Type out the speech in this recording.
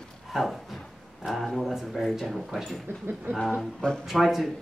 help? I know that's a very general question, but try to